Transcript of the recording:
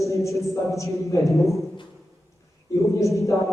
Przedstawicieli mediów i również witam.